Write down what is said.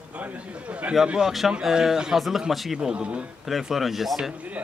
Ya bu akşam hazırlık maçı gibi oldu bu. Playoff'lar öncesi.